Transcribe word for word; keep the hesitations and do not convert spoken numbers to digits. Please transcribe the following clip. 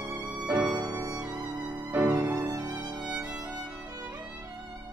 (no speech)